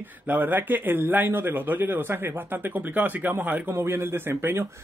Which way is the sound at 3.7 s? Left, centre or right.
Right.